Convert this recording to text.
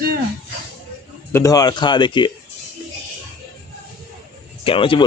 তো ধর, খা দেখি কেমন হচ্ছে বল।